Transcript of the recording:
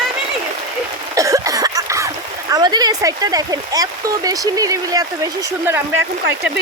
আমাদের এই সাইডটা দেখেন, এত বেশি নিরিবিলি, এত বেশি সুন্দর। আমরা এখন কয়েকটা।